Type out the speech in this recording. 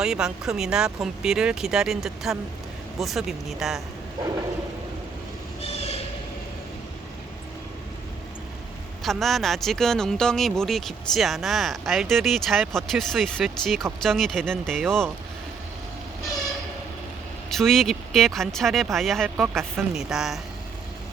저희만큼이나 봄비를 기다린 듯한 모습입니다. 다만 아직은 웅덩이 물이 깊지 않아 알들이 잘 버틸 수 있을지 걱정이 되는데요. 주의 깊게 관찰해 봐야 할 것 같습니다.